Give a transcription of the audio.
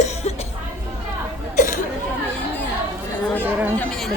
Oh, diorang.